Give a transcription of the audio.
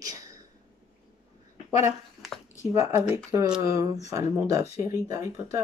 Voilà, qui va avec enfin, le monde féerique d'Harry Potter.